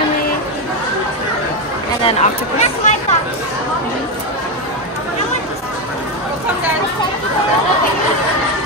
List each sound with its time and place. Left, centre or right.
2.0 s speech: left